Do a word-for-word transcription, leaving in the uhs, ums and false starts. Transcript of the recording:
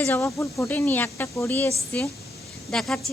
জবা ফুল ফোটেনি, একটা কড়ি এসছে, দেখাচ্ছি।